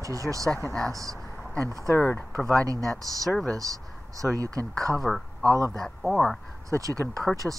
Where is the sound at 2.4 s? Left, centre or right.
Right.